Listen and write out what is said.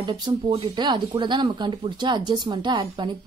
டெப்ஸும் போட்டுட்டு அது கூட தான் நம்ம கண்டுபிடிச்ச அட்ஜஸ்ட்மெண்ட்டை ஆட் பண்ணி.